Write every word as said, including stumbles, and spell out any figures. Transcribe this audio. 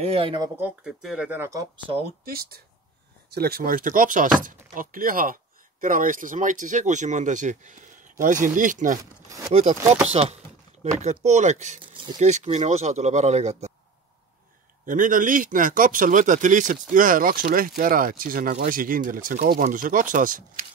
E-ainevaba kokk teeb teile täna kapsaautist. Selleks on vaja ühte kapsast, hakkliha, teravaeestlase maitsesegusi mõndasi. Ja asi on lihtne, võtad kapsa, lõikad pooleks ja keskmine osa tuleb ära lõigata. Ja nüüd on lihtne, kapsal võtate lihtsalt ühe laksu lehti ära, et siis on nagu asi kindel, et see on kaubanduse kapsas.